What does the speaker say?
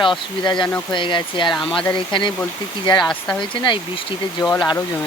অসুবিধাজনক হয়ে গেছে। আর আমাদের এখানে বলতে কি, যা রাস্তা হয়েছে না, এই বৃষ্টিতে জল আরও জমে।